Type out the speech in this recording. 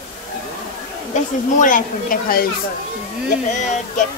This is more leopard geckos. Leopard gecko.